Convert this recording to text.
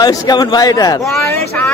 বয়স কেমন ভাই এটার? বয়স।